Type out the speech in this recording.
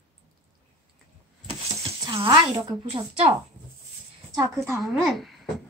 자, 이렇게 보셨죠? 자, 그 다음은